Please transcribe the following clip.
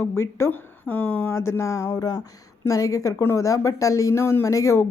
ಬಿಟ್ಟು ಅದನ್ನು ಅವರ ಮನೆಗೆ ಕರ್ಕೊಂಡು ಹೋದ. ಬಟ್ ಅಲ್ಲಿ ಇನ್ನೂ ಒಂದು ಮನೆಗೆ.